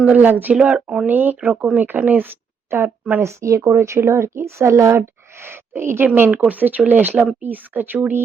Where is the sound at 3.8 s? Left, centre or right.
Right.